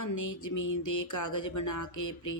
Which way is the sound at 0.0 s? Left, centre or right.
Left.